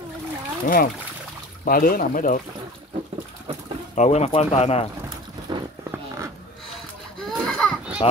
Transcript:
Đúng không? Ba đứa nằm mới được. Rồi quay mặt qua anh Tài nè.